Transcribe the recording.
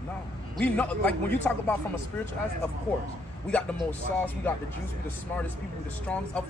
No. We know, like when you talk about from a spiritual aspect, of course, we got the most sauce, we got the juice, we the smartest people, we the strongest. Of